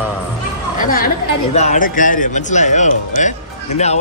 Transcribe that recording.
അതാണ് കാര്യം. ഇതാണ് കാര്യം, മനസ്സിലായോ? നിന്നെ.